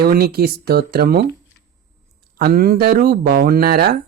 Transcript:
దేవునికి స్తోత్రము. అందరూ బాగున్నారా?